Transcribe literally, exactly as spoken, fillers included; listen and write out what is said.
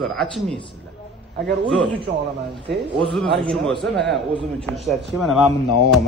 Achinmaysizlar. Agar o'zingiz uchun olaman desangiz, o'zimiz uchun bo'lsa, mana o'zim uchun ishlatishga mana mana bundan olaman.